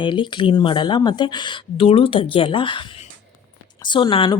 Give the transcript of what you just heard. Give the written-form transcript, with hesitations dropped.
ಮನೆಯಲ್ಲಿ ಕ್ಲೀನ್ ಮಾಡಲ್ಲ ಮತ್ತು ಧೂಳು ತೆಗಿಯಲ್ಲ. ಸೊ ನಾನು.